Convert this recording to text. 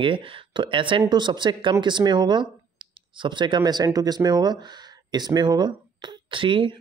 तो SN2 सबसे कम किस में होगा, सबसे कम SN2 किस में होगा, इसमें होगा 3।